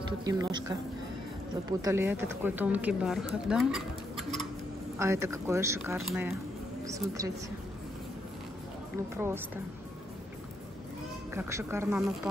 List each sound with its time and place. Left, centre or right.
0.2 s speech: centre
9.1 s speech: centre
11.3 s speech: centre